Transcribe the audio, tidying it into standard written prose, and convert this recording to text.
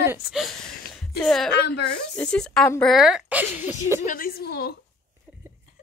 This is Amber's. This is Amber. She's really small.